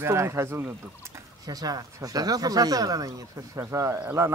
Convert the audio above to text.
তুমি খাইছো কিন্তু। শেষা। শেষা তো নাই। শেষা এলা।